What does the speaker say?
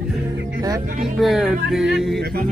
Happy birthday.